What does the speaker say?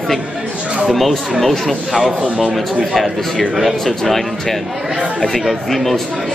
Think the most emotional, powerful moments we've had this year, episodes 9 and 10, I think are the most